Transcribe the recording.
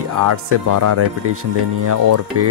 8 से 12 रेपिटेशन देनी है और वेट।